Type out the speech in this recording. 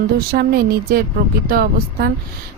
বন্ধুর সামনে নিজের প্রকৃত অবস্থান।